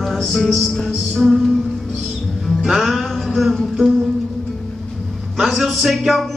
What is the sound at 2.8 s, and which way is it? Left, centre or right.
Music, centre.